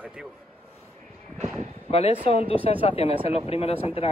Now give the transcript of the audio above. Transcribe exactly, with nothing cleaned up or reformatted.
Objetivo. ¿Cuáles son tus sensaciones en los primeros entrenamientos?